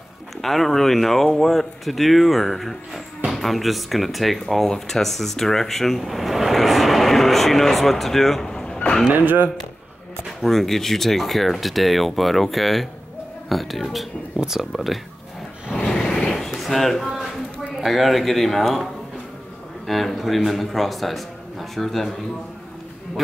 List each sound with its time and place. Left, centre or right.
0.4 s speech: centre
9.1 s speech: right
10.4 s speech: centre
15.7 s vehicle: left
16.2 s a sound: centre
17.7 s speech: centre
19.9 s speech: centre